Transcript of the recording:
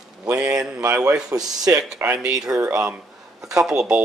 When my wife was sick, I made her a couple of bowls.